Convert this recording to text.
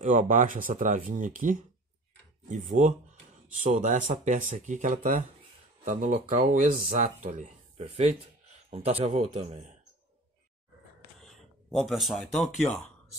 Eu abaixo essa travinha aqui e vou soldar essa peça aqui, que ela tá no local exato ali, perfeito? Vamos tá já voltando aí. Bom, pessoal, então aqui, ó,